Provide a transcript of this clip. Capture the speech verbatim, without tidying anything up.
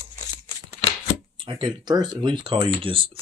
I could first at least call you just.